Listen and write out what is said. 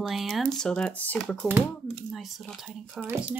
Land, so that's super cool. Nice little tiny cards.